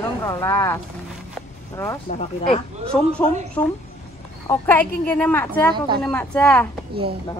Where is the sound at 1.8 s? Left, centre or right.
Centre.